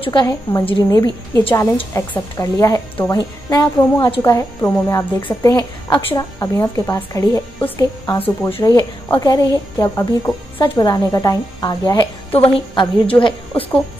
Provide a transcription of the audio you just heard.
चुका है। मंजरी ने भी ये चैलेंज एक्सेप्ट कर लिया है। तो वहीं नया प्रोमो आ चुका है। प्रोमो में आप देख सकते हैं अक्षरा अभिनव के पास खड़ी है, उसके आंसू पोंछ रही है और कह रही है कि अब अबीर को सच बताने का टाइम आ गया है। तो वहीं अबीर जो है उसको